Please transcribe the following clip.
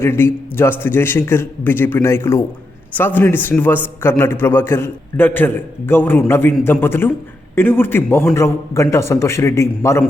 రెడ్డి, జాస్తి Jayashankar, BJP నాయకులు Sadhineni Srinivas, Karnati Prabhakar, doctor Gowru Naveen దంపతులు, ఇనుగుర్తి మోహన్ రావు, గంటా సంతోష్ రెడ్డి, మారం.